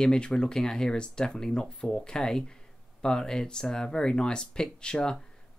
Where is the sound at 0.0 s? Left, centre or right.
Centre.